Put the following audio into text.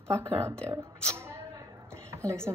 Fuck her up there. Alexa.